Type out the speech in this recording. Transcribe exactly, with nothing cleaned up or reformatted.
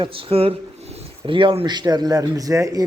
Çıxır real müştərilərimizə ev.